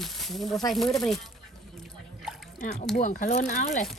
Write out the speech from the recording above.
ยังบ่ใส่มือได้ปะนี่ เอาบ่วงขะลนเอาเลย